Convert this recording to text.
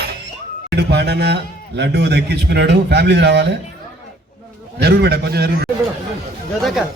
Pandanna laddu దక్కించుకున్నాడు. Family రావాలి. జరూర్ బేట, కొంచెం జరూర్.